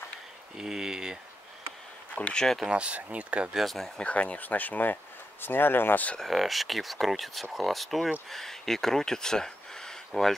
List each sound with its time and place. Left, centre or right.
0.6 s speech: centre
2.3 s speech: centre
2.6 s speech: right
3.5 s speech: centre
4.0 s speech: left
5.4 s speech: left
6.1 s speech: centre